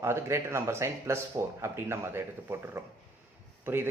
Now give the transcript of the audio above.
அது greater number sign +4 அப்படின்னு நம்ம அதை எடுத்து போட்டுடுறோம். புரியுது?